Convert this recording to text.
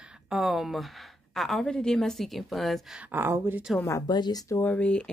I already did my seeking funds. I already told my budget story.